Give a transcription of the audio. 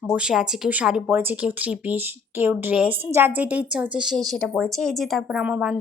বসে আছে, কেউ শাড়ি পরেছে, কেউ থ্রি পিস, কেউ ড্রেস, যার যেটা ইচ্ছা হচ্ছে সেই সেটা পরেছে। এই যে তারপর আমার বান্ধবী।